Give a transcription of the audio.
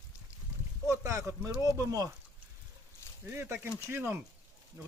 Отак от ми робимо. І таким чином.